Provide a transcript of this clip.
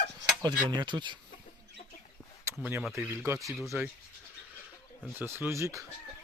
Choć go nie czuć, bo nie ma tej wilgoci dużej, więc jest luzik.